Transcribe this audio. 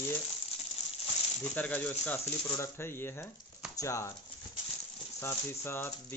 ये भीतर का जो इसका असली प्रोडक्ट है ये है 4। साथ ही साथ।